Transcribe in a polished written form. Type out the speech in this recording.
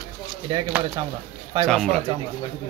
এটা একেবারে চামড়া, ফাইবার চামড়া। চামড়া।